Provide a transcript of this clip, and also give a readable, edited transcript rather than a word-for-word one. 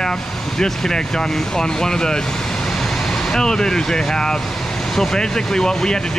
Disconnect on one of the elevators they have. So basically what we had to do